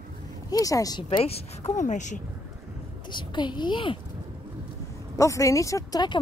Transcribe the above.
Hier zijn ze bezig. Kom maar, meisje. Het is oké, ja. Lovely, niet zo trekken.